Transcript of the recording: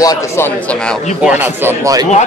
Block the sun somehow. Or not sunlight.